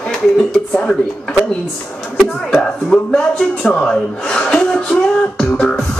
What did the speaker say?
It's Saturday. That means it's Bathroom of Magic time. Heck yeah!